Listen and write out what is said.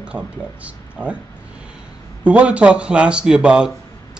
Complex. All right. We want to talk lastly about